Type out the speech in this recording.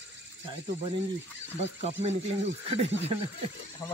चाय तो बनेंगी, बस कप में निकलेंगे उसका टेंशन है।